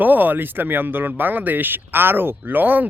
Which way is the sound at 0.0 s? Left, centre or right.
Right.